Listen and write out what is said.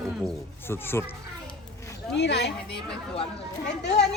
โอ้โห สุด มีอะไร เป็นตื้อ.